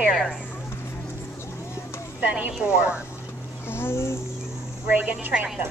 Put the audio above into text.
Harris. Sunny Orr. Reagan Trantham.